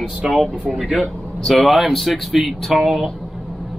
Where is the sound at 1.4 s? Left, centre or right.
Centre.